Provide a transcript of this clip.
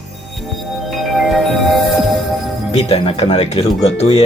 Witaj na kanale Krychu Gotuje.